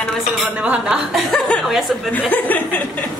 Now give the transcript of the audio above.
No me sé por dónde hemos andado. Voy a suspender.